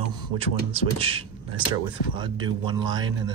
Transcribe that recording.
Which one's which. I start with, I'll do one line and then.